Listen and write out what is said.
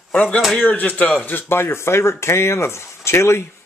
What I've got here is just buy your favorite can of chili.